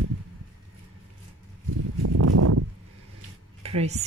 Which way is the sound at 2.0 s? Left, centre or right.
Right.